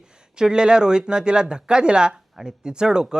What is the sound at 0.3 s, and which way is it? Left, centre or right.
Speech, centre.